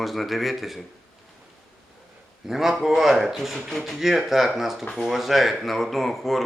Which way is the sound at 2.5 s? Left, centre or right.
Centre.